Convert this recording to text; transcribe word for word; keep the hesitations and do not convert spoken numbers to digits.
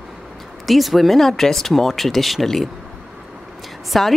These women are dressed more traditionally. Sari.